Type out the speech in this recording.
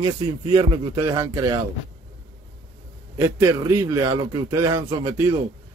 Ese infierno que ustedes han creado. Es terrible a lo que ustedes han sometido.